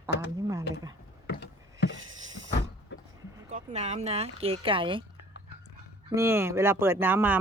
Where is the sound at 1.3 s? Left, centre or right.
Left.